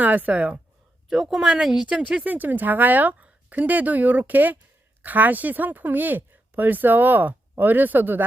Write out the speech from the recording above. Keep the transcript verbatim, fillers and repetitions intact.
나왔어요. 조그마한 이 점 칠 센티미터면 작아요. 근데도 요렇게 가시 성품이 벌써 어려서도.